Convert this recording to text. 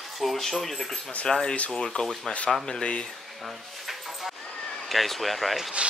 We will show you the Christmas lights. We will go with my family. Guys, we arrived.